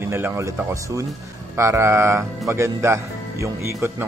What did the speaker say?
Na lang ulit ako soon para maganda yung ikot ng